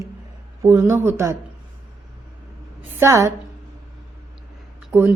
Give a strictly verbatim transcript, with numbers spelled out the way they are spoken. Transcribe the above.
पूर्ण होतात. सात. कोण?